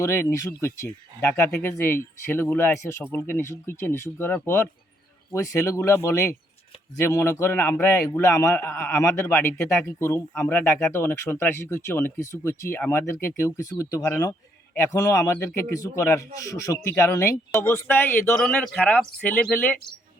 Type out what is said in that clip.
করে নিষেধ করছে। ঢাকা থেকে যে ছেলেগুলো আসে সকলকে নিষেধ করছে। নিষেধ করার পর ওই ছেলেগুলা বলে যে মনে করেন আমরা এগুলো আমাদের বাড়িতে থাকি করুম, আমরা ঢাকাতে অনেক সন্ত্রাসী করছি, অনেক কিছু করছি, আমাদেরকে কেউ কিছু করতে পারে না, এখনও আমাদেরকে কিছু করার শক্তি কারণ নেই। অবস্থায় এ ধরনের খারাপ ছেলে ফেলে।